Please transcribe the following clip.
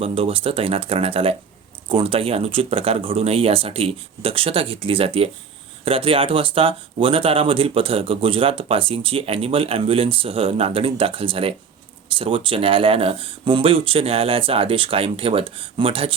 बंदोबस्त तैनात करण्यात आलाय. कोणताही अनुचित प्रकार घडू नये यासाठी दक्षता घेतली जाते. रात्री 8 वाजता वनतारामधील पथक गुजरात पासिंगची ॲनिमल ॲम्ब्युलन्ससह नांदणीत दाखल झाले. सर्वोच्च न्यायालयानं मुंबई उच्च न्यायालयाचा आदेश कायम ठेवत मठाची.